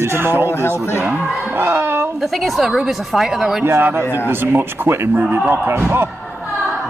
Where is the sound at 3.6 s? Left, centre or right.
Right.